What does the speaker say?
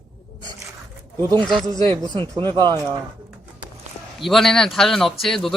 노동자 주제에 무슨 돈을 바라냐. 이번에는 다른 업체의 노동.